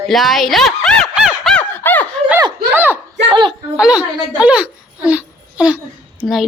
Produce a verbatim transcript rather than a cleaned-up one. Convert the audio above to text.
Laila! Ah! Ah! Ah! Ala! Ala! Ala! Ala! Ala! Ala! Ala! Laila.